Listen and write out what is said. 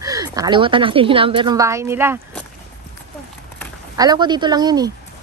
Nakalimutan natin yung number ng bahay nila. Alam ko dito lang yun eh.